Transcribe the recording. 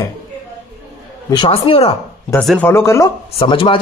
विश्वास नहीं हो रहा? 10 दिन फॉलो कर लो, समझ में आ।